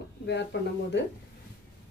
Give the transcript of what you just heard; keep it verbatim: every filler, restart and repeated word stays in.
வேர் பண்ணும்போது.